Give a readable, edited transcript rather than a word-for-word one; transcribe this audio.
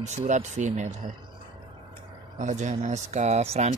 खूबसूरत फीमेल है। और जो है ना इसका फ्रंट।